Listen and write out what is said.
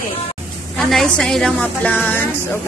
Nice ang ilang mga plants.